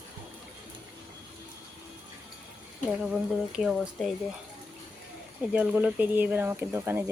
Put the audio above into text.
দেখো বন্ধুরা কী অবস্থা, এই যে এই জলগুলো পেরিয়ে এবার আমাকে দোকানে।